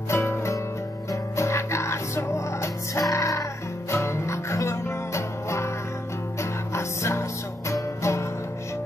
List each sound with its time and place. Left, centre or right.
0.1 s music: left
6.7 s music: left